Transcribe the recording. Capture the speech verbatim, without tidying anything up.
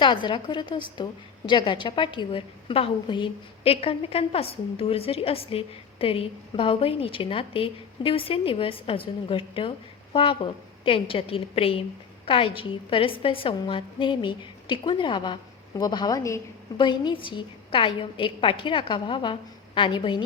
साजरा करत असतो. जगाच्या पाठीवर भाऊ बहीण एकमेकांपासून दूर जरी असले तरी भाऊ बहिणीचे नाते दिवसेंदिवस अजून घट्ट व्हावं, त्यांच्यातील प्रेम, काळजी, परस्पर संवाद नेहमी टिकून राहावा व भावाने बहिणीची कायम एक पाठीराखा व्हावा आणि बहिणी.